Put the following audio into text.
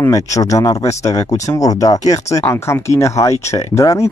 մեջ շրջանառվեց տեղեկություն, որ դա կեղծ է, անգամ կինը հայ չէ։ Դրանից